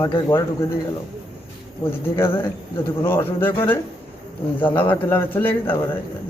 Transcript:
আমাকে ঘরে ঢুকে দিয়ে গেল, বলছি ঠিক আছে, যদি কোনো অসুবিধা করে তুমি জানাবা ক্লাবের ছেলেকে, তারপরে।